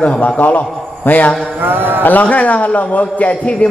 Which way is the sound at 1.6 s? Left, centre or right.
Right.